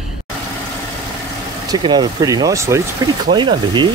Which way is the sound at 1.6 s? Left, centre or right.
Centre.